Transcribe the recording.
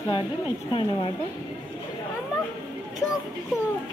Değil mi? İki tane var bak. Ama çok.